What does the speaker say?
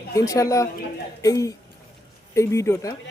ইনশাল্লাহ এই ভিডিওটা।